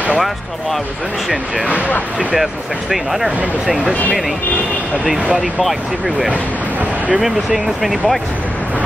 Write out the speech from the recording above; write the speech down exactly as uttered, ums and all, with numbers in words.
The last time I was in Shenzhen, two thousand sixteen, I don't remember seeing this many of these bloody bikes everywhere. Do you remember seeing this many bikes?